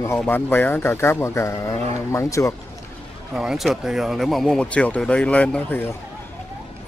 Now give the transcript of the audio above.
Họ bán vé cả cáp và cả máng trượt. Máng trượt thì nếu mà mua một chiều từ đây lên đó thì.